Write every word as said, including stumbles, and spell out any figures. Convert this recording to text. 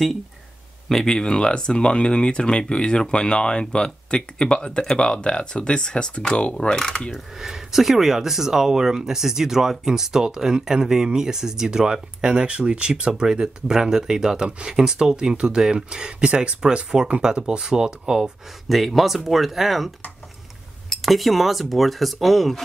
Maybe even less than one millimeter, maybe zero point nine, but about, about that. So this has to go right here. So here we are. This is our S S D drive installed, an N V M E S S D drive, and actually Chipsa branded, branded ADATA, installed into the P C I Express four compatible slot of the motherboard. And if your motherboard has own